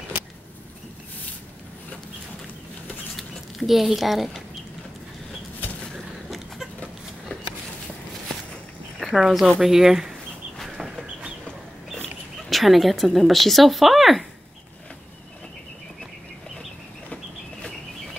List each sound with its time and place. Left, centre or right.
3.2 s speech: centre
9.0 s speech: centre
12.4 s speech: centre
17.1 s vehicle: centre